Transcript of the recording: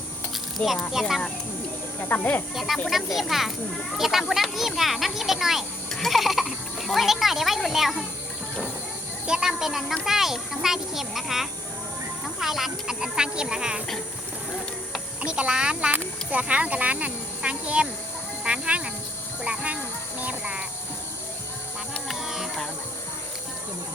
เสียตั้ม เดี๋ยวต่ำเด้อ เสียตั้มผู้นำทีมค่ะ เสียตั้มผู้นำทีมค่ะนำทีมเด็กหน่อย โอ้ยเด็กหน่อยเดี๋ยวไว้รุ่นแล้ว เสียตั้มเป็นอันน้องไส้น้องไส้พี่เข้มนะคะ น้องชายร้านอันสร้างเข้มนะคะ อันนี้ก็ร้านเสือขาวอันก็ร้านอันสร้างเข้มร้านทางอันกุลาทางแม่กุลา ร้านทางแม่ ปลามัน